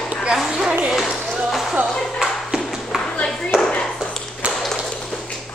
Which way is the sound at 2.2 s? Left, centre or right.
Centre.